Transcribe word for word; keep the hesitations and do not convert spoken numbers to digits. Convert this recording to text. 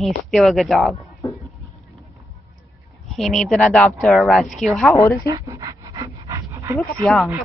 He's still a good dog. He needs an adopter or rescue. How old is he? He looks young.